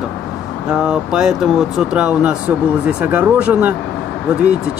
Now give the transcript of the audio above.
Поэтому вот с утра у нас все было здесь огорожено. Вот видите,